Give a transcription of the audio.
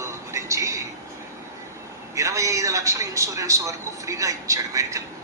గురించి 25 లక్షల ఇన్సూరెన్స్ వరకు ఫ్రీగా ఇచ్చాడు మెడికల్.